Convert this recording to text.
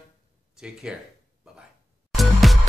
Take care. Bye-bye.